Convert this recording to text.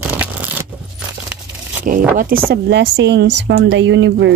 Okay, what is the blessings from the universe?